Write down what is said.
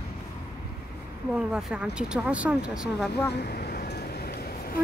Bon, on va faire un petit tour ensemble, de toute façon, on va voir. Hein.